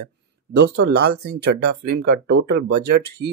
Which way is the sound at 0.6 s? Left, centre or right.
Right.